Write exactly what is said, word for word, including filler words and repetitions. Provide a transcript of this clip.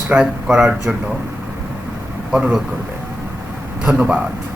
Subscribe করার জন্য অনুরোধ করবেন। ধন্যবাদ।